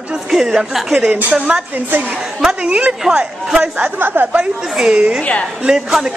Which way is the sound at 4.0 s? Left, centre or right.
Right.